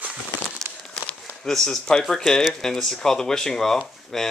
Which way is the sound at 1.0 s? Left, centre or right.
Centre.